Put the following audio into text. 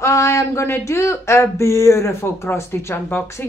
I am gonna do a beautiful cross stitch unboxing.